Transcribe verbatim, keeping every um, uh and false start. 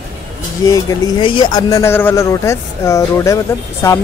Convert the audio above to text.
ये गली है, ये अन्ना नगर वाला रोड है, रोड है मतलब सामने।